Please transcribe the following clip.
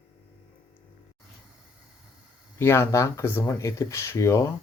Bir yandan kızımın eti pişiyor.